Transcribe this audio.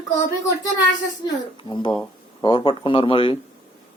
Copy కొడుతూ రాసేస్తున్నారు. అబ్బా, ఎవరు పట్టుకున్నారు మరి?